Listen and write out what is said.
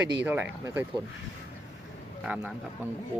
ดีเท่าไหร่ไม่ค่อยทน ตามนั้นครับบางโค